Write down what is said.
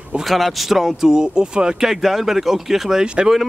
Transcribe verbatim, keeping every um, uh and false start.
Of ik ga naar het strand toe. Of uh, Kijkduin ben ik ook een keer geweest. En wil je nog